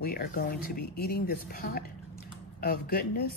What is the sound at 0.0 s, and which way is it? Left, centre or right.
Speech, left.